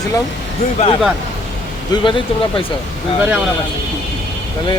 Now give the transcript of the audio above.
ছিলাম। দুইবার। দুইবারই তোমরা পাইছো? দুইবারই আমরা পাইছি। তাহলে।